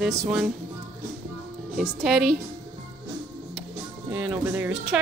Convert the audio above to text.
This one is Teddy. And over there is Chuck.